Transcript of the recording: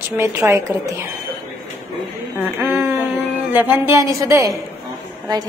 मैं ट्राई करती हूँ। Left hand দি আনিছো দেই, ৰাইট।